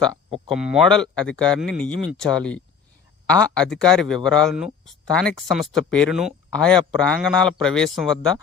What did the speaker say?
ఒక మోడల్ అధికారిని నియమించాలి. ఆ అధికారి వివరాలను, స్థానిక సంస్థ పేరును ఆయా ప్రాంగణాల ప్రవేశం వద్ద.